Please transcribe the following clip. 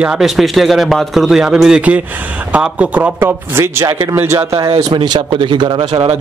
यहाँ पे स्पेशली अगर मैं बात करूँ तो यहाँ पे भी देखिए आपको crop top with jacket मिल जाता है। इसमें नीचे आपको देखिए गरारा शरारा।